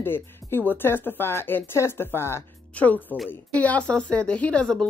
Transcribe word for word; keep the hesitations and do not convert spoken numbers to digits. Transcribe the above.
He will testify and testify truthfully. He also said that he doesn't believe